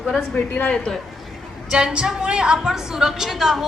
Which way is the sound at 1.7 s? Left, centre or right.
Centre.